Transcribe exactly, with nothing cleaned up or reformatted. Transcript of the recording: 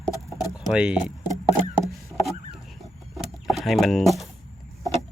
ค่อย ให้มัน